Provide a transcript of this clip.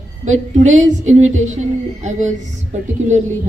But today's invitation, I was particularly